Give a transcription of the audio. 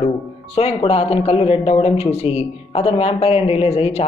Sowing కూడా అతని కళ్ళు రెడ్ అవ్వడం చూసి అతను వ్యాంపైర్ అని రియలైజ్ అయ్యి చాలా.